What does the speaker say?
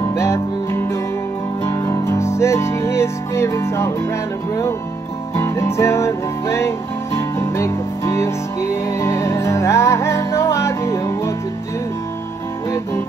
Bathroom door. Said she hears spirits all around the room. They're telling her things that make her feel scared. I have no idea what to do with the